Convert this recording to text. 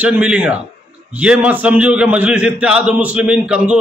मिलेगा। ये मत समझो कि मजलिस इत्तेहाद मुस्लिमीन कमज़ोर।